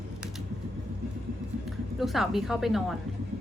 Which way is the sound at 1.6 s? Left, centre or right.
Centre.